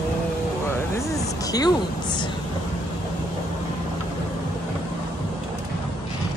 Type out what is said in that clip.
This is cute.